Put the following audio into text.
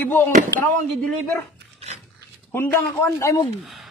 Ang tanawang gi-deliver. Honda nga kuan ay mo.